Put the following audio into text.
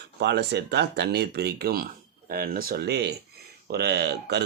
பாலை சேர்த்தா தண்ணீர் பிரிக்கும் சொல்லி ஒரு கருத்து.